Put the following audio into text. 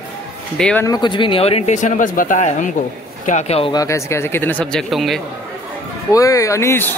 Day 1 में कुछ भी नहीं, ओरिएंटेशन बस बताया हमको क्या क्या होगा, कैसे कैसे कितने सब्जेक्ट होंगे। ओए अनीश।